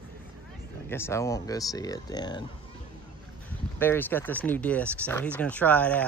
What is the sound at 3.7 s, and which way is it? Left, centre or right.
Speech, centre.